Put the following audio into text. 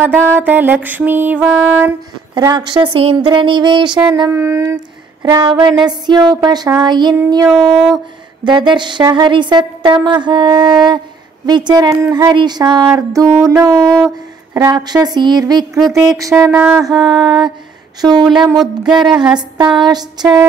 दात लक्ष्मीवान् राक्षसेन्द्रनिवेशनं रावणस्योपशायिन्यो ददर्श हरिसत्तमः। विचरन् हरिशार्दूलो राक्षसीर्विकृतेक्षणाः शूलमुद्गरहस्ताश्च।